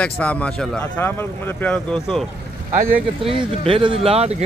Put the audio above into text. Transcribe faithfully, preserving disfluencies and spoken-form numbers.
साहब माशाअल्लाह। अस्सलाम वालेकुम मेरे प्यारे दोस्तों, आज एक त्री भेड़ दी लाट।